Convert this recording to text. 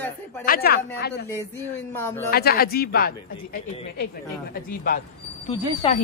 अच्छा, मैं तो लेजी हूँ इन मामलों। अच्छा, अजीब बात, एक मिनट, एक मिनट, एक मिनट, अजीब बात, तुझे शाहीन।